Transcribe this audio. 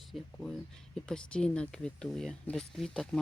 Якою. І постійно квітує. Без квіток.